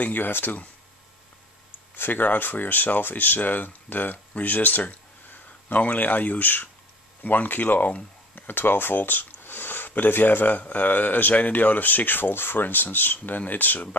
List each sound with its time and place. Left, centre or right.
0.0 s speech: left
2.0 s speech: left